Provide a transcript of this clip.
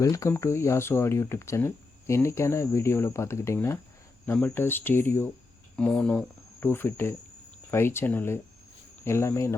Welcome to Yasu audio YouTube channel. இன்றைக்கான வீடியோவில் பார்த்துக்கிட்டிங்கன்னா நம்மள்ட்ட stereo, mono, 2 feet, 5 channel எல்லாமே.